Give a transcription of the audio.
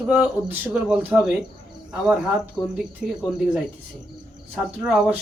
উদ্দেশ্য করে বলতে হবে আমার হাত কোন দিক থেকে কোন দিকে যাইতেছে। ছাত্ররা।